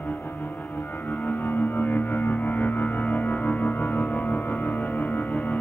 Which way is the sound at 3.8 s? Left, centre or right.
Left.